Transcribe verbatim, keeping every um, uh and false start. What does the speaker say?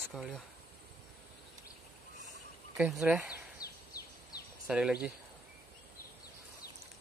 Sekali ya. Oke, Mas ya. Cari lagi.